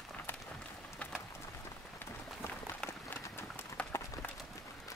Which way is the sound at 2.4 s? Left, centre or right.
Left.